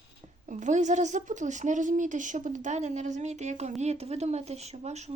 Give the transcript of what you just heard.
Ви зараз запутались, не розумієте, що буде далі, не розумієте, як вам діяти. Ви думаєте, що в вашому